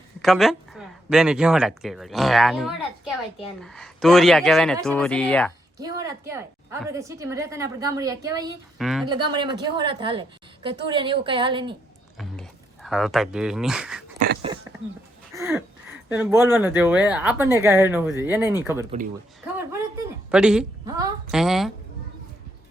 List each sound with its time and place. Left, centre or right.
0.2 s speech: centre
5.8 s a woman's voice: centre
8.8 s speech: centre
9.0 s a woman's voice: centre
12.1 s a sound: centre
14.5 s a sound: centre
16.0 s a woman's voice: centre
20.3 s a woman's voice: centre
21.3 s speech: centre